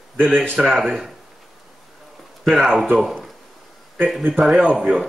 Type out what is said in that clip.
Delle strade per auto. E mi pare ovvio.